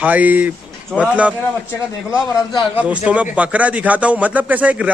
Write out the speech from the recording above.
भाई मतलब बच्चे का देख लो आप आराम से। दोस्तों मैं बकरा दिखाता हूँ, मतलब कैसा एक।